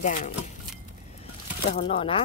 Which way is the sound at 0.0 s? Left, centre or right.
Left.